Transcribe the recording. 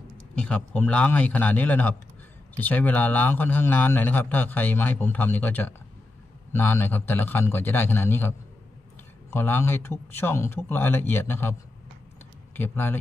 นี่ครับผมล้างให้ขนาดนี้เลยนะครับ จะใช้เวลาล้างค่อนข้างนานหน่อยนะครับ ถ้าใครมาให้ผมทำนี่ก็จะ นานหน่อยครับ แต่ละคันก่อนจะได้ขนาดนี้ครับ ก็ล้างให้ทุกช่องทุกรายละเอียดนะครับ เก็บรายละ